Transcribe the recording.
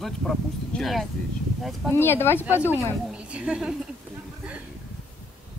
Давайте пропустим часть речи. Нет, давайте подумаем.